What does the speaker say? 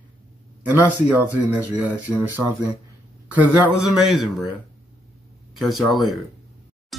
And I'll see y'all to the next reaction or something. Because that was amazing, bruh. Catch y'all later.